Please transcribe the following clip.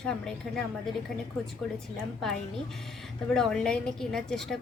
আমরা এখানে আমাদের এখানে খোঁজ করেছিলাম, পাইনি। তারপরে অনলাইনে কেনার চেষ্টা।